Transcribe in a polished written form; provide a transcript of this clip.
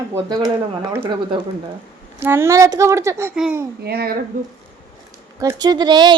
ಒದ್ದಗಳೆಲ್ಲ ಮನೆ ಒಳಗಡೆ ಗೊತ್ತಾಕೊಂಡ. ನನ್ನ ಮೇಲೆ ಹತ್ಕೊಬಿಡ್ತು. ಏನಾಗಲ್ಲ ಬಿಡು. ಕಚ್ಚಿದ್ರೆ.